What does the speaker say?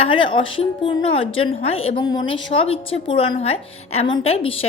তাহলে অসীম পূর্ণ অর্জন হয় এবং মনের সব ইচ্ছে পূরণ হয়, এমনটাই বিশ্বাস।